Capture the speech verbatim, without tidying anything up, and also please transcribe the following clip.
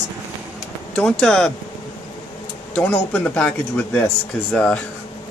Don't, uh, don't open the package with this, 'cause, uh,